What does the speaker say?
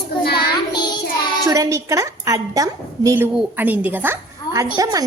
చూడండి, ఇక్కడ అడ్డం నిలువు అనింది కదా. అడ్డం.